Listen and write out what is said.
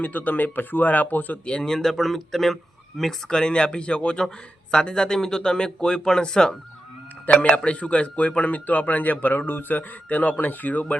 મિત્રો તમે પશુ આહાર આપો છો તેની અંદર પણ તમે મિક્સ કરીને આપી શકો છો. સાથે સાથે મિત્રો, તમે કોઈ પણ તમે આપણે શું કહે, કોઈ પણ મિત્રો આપણે જે ભરડું છે તેનો આપણે શીરો.